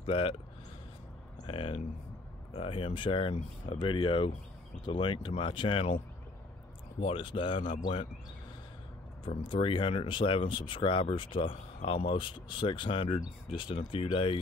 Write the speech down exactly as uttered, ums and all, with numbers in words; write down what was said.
That, and uh, him sharing a video with the link to my channel, what it's done. I've went from three hundred and seven subscribers to almost six hundred just in a few days.